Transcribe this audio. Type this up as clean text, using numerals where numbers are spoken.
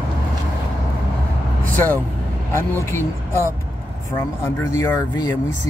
So I'm looking up from under the RV and we see